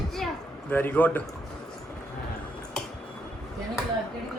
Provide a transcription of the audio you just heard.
Very good. کیہڑی class, کیہڑی؟